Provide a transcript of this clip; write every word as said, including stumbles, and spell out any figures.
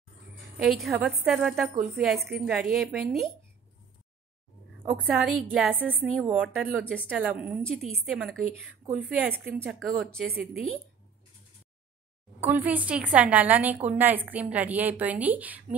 Eight hours తర్వాత kulfi ice cream ready అయిపోయింది. ఒకసారి ఈ గ్లాసెస్ని వాటర్లో జస్ట్ అలా ముంచి తీస్తే మనకి కుల్ఫీ ఐస్ క్రీమ్ చక్కగా వచ్చేసింది. కుల్ఫీ స్టిక్స్ అండ్ అలానే కుండ ice cream ready అయిపోయింది.